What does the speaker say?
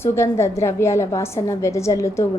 సుగంధ ద్రవ్యాల వాసన వెదజల్లుతూ.